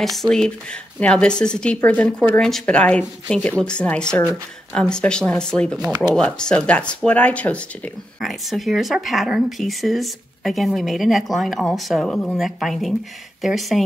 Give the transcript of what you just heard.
Sleeve. Now this is deeper than 1/4 inch, but I think it looks nicer, especially on a sleeve, it won't roll up. So that's what I chose to do. All right, so here's our pattern pieces. Again, we made a neckline also, a little neck binding. They're saying